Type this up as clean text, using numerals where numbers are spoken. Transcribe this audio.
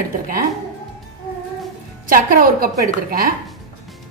எடுத்திருக்கேன். சர்க்கரை 1 கப் எடுத்திருக்கேன்.